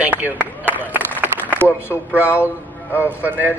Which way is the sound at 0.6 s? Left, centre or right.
Right.